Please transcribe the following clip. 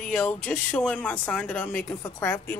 Video just showing my sign that I'm making for Crafty.